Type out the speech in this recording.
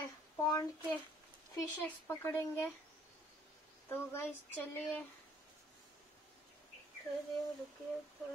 Pond के fishes पकड़ेंगे। तो गाइस चलिए रुकिए।